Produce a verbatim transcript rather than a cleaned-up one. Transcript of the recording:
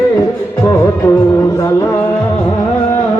কত জ্বালা।